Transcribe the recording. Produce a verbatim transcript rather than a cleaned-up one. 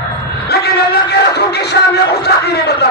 लेकिन अल्लाह के रसूल की शान में गुस्ताखी नहीं बर्दाश्त।